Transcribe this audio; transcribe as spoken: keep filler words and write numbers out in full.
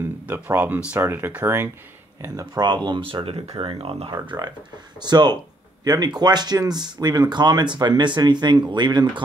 The problem started occurring, and the problem started occurring on the hard drive. So if you have any questions, leave it in the comments. If I miss anything, leave it in the comments.